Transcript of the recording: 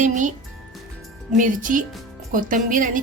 मी मिरची, कोथिंबीर आणि